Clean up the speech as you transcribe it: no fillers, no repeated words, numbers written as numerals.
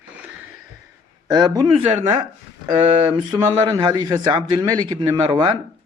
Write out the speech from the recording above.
Bunun üzerine Müslümanların halifesi Abdülmelik İbni Mervan.